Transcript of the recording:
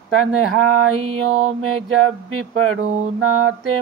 तन्हाइयों में जब भी पढ़ूं नाते।